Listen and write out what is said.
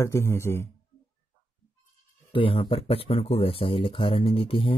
करते हैं इसे। तो यहाँ पर 55 को वैसा ही लिखा रहने देते हैं।